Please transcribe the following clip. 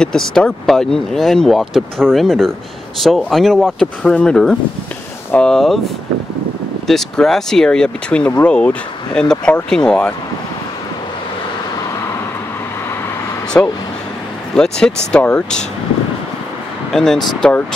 Hit the start button and walk the perimeter. So I'm going to walk the perimeter of this grassy area between the road and the parking lot. So let's hit start and then start.